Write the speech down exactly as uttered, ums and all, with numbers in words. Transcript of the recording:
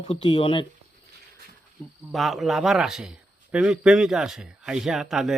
প্রতি অনেক বা লাভার আসে, প্রেমিক প্রেমিকা আসে, আইসা তাদের।